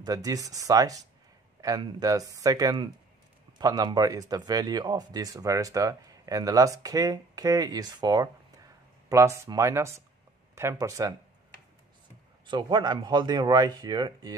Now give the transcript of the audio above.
this size, and the second part number is the value of this varistor, and the last K is for plus minus 10%. So what I'm holding right here